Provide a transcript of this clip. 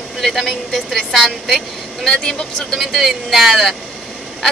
Completamente estresante, no me da tiempo absolutamente de nada.